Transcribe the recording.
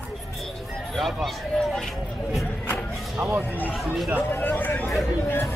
How much the cylinder?